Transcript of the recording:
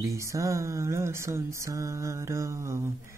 ବିଶାଳ ସଂସାର।